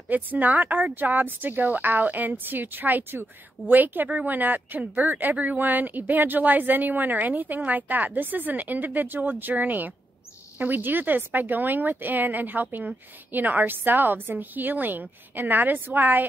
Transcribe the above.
It's not our jobs to go out and to try to wake everyone up, convert everyone, evangelize anyone, or anything like that. This is an individual journey. And we do this by going within and helping, you know, ourselves and healing. And that is why